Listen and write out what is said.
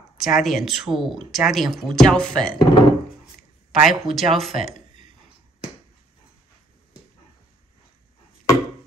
加点醋，加点胡椒粉，白胡椒粉。